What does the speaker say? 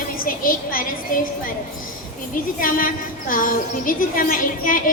વિષય એક ભારત શ્રેષ્ઠ ભારત. વિવિધતામાં એકતા.